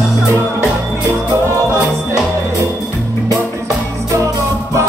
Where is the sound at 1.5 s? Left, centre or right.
Right.